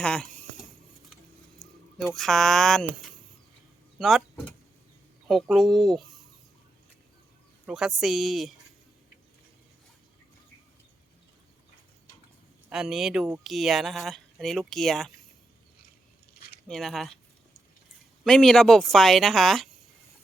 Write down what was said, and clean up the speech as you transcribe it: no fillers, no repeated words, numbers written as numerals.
ค่ะ ดูคาน น็อต6รู รูคัสซี อันนี้ดูเกียร์นะคะ อันนี้ลูกเกียร์ นี่นะคะ ไม่มีระบบไฟนะคะ